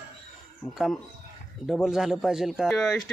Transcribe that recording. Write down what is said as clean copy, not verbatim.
मग काम डबल झालं पाहिजे का? ST.